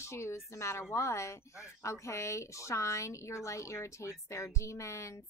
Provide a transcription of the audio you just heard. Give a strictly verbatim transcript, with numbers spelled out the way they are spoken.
Issues no matter what. Okay, shine your light irritates their demons.